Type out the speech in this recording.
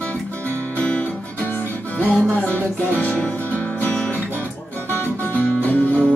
Then I look at you, and the